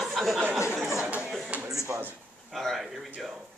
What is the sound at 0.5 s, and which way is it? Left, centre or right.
Speech, right.